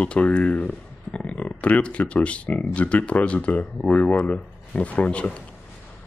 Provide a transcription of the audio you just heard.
Твои предки, то есть деды, прадеды воевали на фронте?